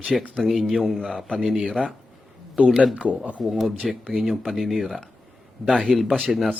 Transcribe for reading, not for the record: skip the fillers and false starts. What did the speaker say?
Object ng inyong paninira? Tulad ko, ako ang object ng inyong paninira. Dahil ba